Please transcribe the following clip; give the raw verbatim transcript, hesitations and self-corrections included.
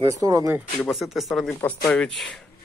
Стороны, либо с этой стороны поставить.